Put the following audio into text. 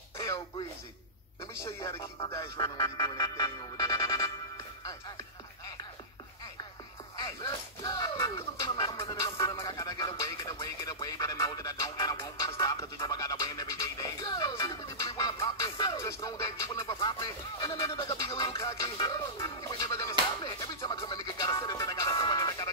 Hey, yo, Breezy, let me show you how to keep the dice rolling when you're doing that thing over there. Hey, hey, hey, hey, let's go. 'Cause I'm feeling like I'm running and I'm feeling like I gotta get away, get away, get away. Better know that I don't and I won't ever stop. 'Cause you know I gotta win every day, day. Go. See, you really, really wanna pop me. Just know that you will never pop me. And I know that I gotta be a little cocky. You ain't never gonna stop me. Every time I come, a nigga gotta set it, then I gotta go and then I gotta.